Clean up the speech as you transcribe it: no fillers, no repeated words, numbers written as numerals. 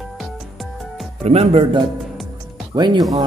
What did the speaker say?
Remember that when you are